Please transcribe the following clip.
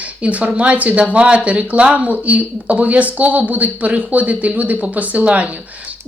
Інформацію, давати рекламу, і обов'язково будуть переходити люди по посиланню.